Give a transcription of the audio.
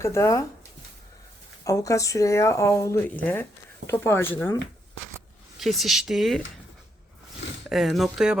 Arkada Avukat Süreyya Ağaoğlu ile Topağacı'nın kesiştiği noktaya.